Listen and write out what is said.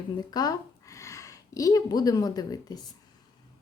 І будемо дивитись.